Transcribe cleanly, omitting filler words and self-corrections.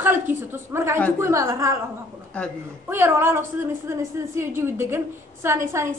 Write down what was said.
Khaladkiisa tus. Marka intuu ku imaada, raal ah waa ku dhaho. Aad iyo U yar, walaalo, sidan iyo sidan iyo sidan, si jawi degan, saan iyo saan iyo.